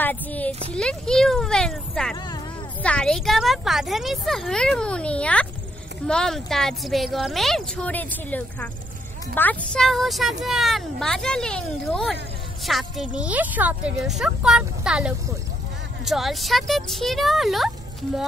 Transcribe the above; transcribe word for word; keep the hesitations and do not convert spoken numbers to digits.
বাজিয়েছিলেন Hiuen Tsang. Saregama পাধানিসা harmonium, Mumtaz বেগমের ঝরেছিল ঘাম। বাদশাহ শাহজাহান বাজালেন ঢোল, সাথে নিয়ে সতেরোশো করতাল খোল। জলসাতে ছিঁড়ে হলো।